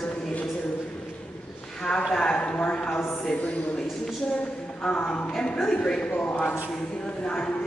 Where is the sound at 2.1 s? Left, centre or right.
Centre.